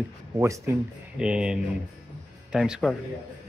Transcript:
Westin en Times Square.